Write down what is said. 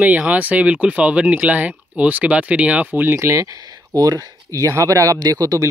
यहाँ से बिल्कुल फ्लावर निकला है और उसके बाद फिर यहाँ फूल निकले हैं। और यहाँ पर अगर आप देखो तो।